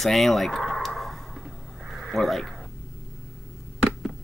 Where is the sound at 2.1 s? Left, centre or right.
Centre.